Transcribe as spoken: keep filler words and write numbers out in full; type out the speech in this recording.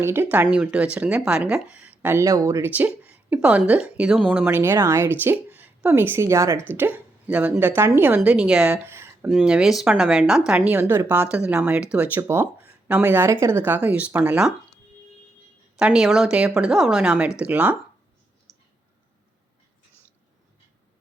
பண்ணிவிட்டு தண்ணி விட்டு வச்சுருந்தேன். பாருங்கள், நல்லா ஊறிடுச்சு. இப்போ வந்து இதுவும் மூணு மணி நேரம் ஆயிடுச்சு. இப்போ மிக்ஸி ஜார் எடுத்துகிட்டு இதை வந்து இந்த தண்ணியை வந்து நீங்கள் வேஸ்ட் பண்ண வேண்டாம். தண்ணியை வந்து ஒரு பாத்திரத்தில் நம்ம எடுத்து வச்சுப்போம். நம்ம இதை அரைக்கிறதுக்காக யூஸ் பண்ணலாம். தண்ணி எவ்வளோ தேவைப்படுதோ அவ்வளோ நாம் எடுத்துக்கலாம்.